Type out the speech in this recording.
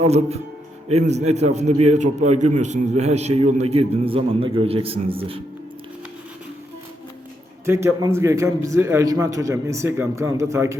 Alıp evinizin etrafında bir yere toprağa gömüyorsunuz ve her şey yoluna girdiğiniz zamanla göreceksinizdir. Tek yapmanız gereken bizi Ercüment Hocam Instagram kanalında takip.